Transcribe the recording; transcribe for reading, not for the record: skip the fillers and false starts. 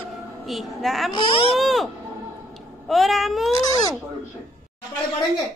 ई रामू, ओ रामू। पढ़ेंगे।